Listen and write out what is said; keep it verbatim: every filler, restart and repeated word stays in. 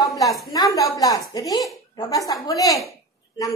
Dua belas. Enam, dua belas. Jadi, dua belas tak boleh. Enam.